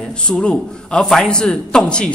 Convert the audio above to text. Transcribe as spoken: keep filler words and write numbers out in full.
输入，而反应是动气。